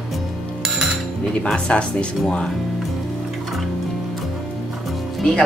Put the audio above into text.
Ini dimassage nih semua. Ini.